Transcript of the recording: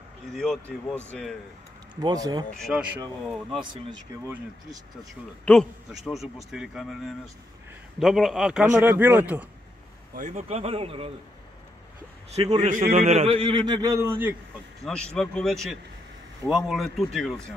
Idioti voze. Voze, a? Šašavo, nasilničke vožnje, 300 čuda. Tu? Zašto su postavili kamere na mesto? Dobro, a kamera je bila tu? Pa ima kamere, ali ne rade. Sigurni su da ne rade. Ili ne gledaju na njih. Pa, znaš, svako veče ovamo letu tigrovci.